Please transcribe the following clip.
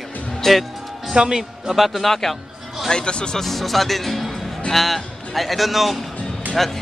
Tell me about the knockout. It was so sudden. I don't know.